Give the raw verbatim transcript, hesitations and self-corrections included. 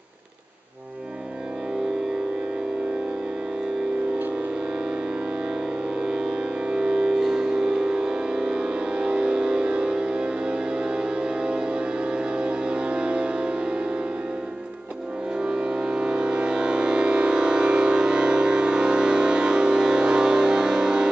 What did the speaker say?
(no speech)